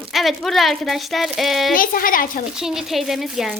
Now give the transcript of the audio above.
Evet, burada arkadaşlar Neyse, hadi açalım. İkinci teyzemiz gelmiş.